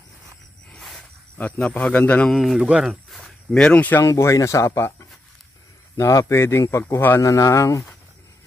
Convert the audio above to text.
At napakaganda ng lugar. Merong siyang buhay na sapa na pwedeng pagkuhanan ng